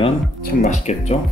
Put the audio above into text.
참 맛있겠죠?